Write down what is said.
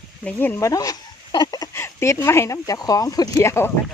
ได้ยินบ่เนาะ ติดไมค์นำเจ้าของผู้เดียว